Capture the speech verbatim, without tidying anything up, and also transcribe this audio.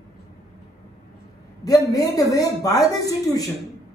They are made aware by the institution.